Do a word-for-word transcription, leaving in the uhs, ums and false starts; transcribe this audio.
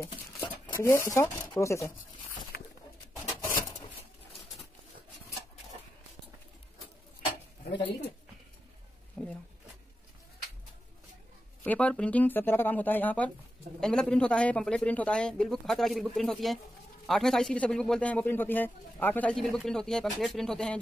तो ये इसका प्रोसेस है। पेपर प्रिंटिंग सब तरह का काम होता है यहाँ पर। एनवेलप प्रिंट होता है, पंपलेट प्रिंट होता है, बिल बुक, हर तरह की bill book print होती है। आठवें साइज़ की जिसे bill book बोलते हैं वो प्रिंट होती है। आठवें साइज़ की bill book print होती है, पंपलेट प्रिंट होते हैं।